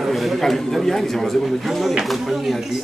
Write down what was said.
Radicali Italiani, siamo alla seconda giornata in compagnia di